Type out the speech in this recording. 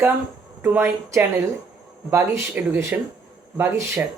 Welcome to my channel Bagish Education, Bagish sir.